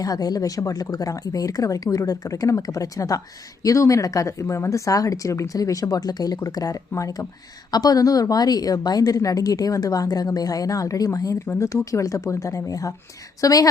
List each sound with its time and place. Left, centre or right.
0.0 s a woman's voice: left